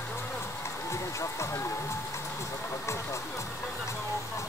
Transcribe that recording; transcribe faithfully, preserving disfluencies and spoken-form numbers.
Şimdi ben şapka alıyorum.